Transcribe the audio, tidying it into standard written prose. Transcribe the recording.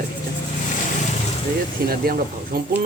Thinner দিয়ে আমরা সম্পূর্ণ।